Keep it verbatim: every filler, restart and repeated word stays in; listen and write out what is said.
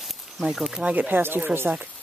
Michael, can I get past you for a sec?